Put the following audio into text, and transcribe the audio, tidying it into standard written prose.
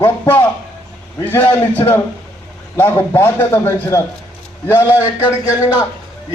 గొప్ప విజయాన్ని ఇచ్చినారు, నాకు బాధ్యత పెంచినారు. ఇవాళ ఎక్కడికి వెళ్ళినా.